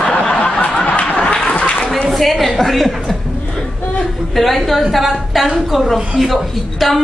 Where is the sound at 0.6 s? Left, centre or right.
Left.